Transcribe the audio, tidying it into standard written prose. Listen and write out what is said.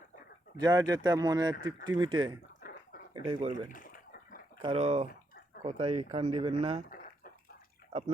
যার যেটা মনে তৃপ্তি মিটে এটাই করবেন, কারো কথাই কান দিবেন না।